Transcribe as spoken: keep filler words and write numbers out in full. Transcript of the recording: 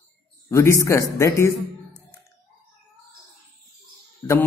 We discussed, that is the